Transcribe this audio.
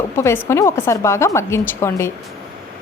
ఉప్పు వేసుకొని ఒకసారి బాగా మగ్గించుకోండి.